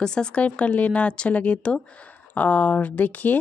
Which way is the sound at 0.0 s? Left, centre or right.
Centre.